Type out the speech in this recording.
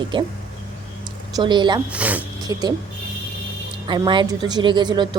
চলে এলাম খেতে। আর মায়ের জুতো ছিঁড়ে গেছিলো তো।